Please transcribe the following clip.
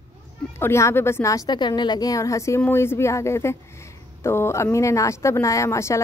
और यहाँ पे बस नाश्ता करने लगे हैं और हसीम मुइज़ भी आ गए थे, तो अम्मी ने नाश्ता बनाया माशाल्लाह।